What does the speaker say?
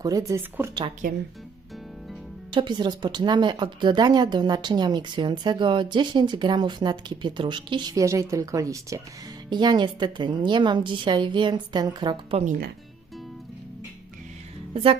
Kukurydzy z kurczakiem. Przepis rozpoczynamy od dodania do naczynia miksującego 10 g natki pietruszki, świeżej tylko liście. Ja niestety nie mam dzisiaj, więc ten krok pominę.